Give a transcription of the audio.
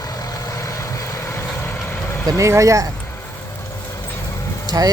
ตอนนี้เขาจะ ใช้